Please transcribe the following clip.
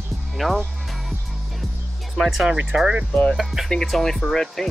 You know, this might sound retarded, but I think it's only for red paint.